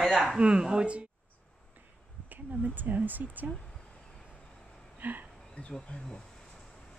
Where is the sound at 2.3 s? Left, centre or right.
Right.